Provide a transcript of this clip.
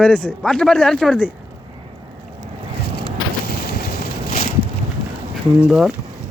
বেরিয়েছে, বাড়তে বাড়তে আরেকটা বাড়তে। সুন্দর।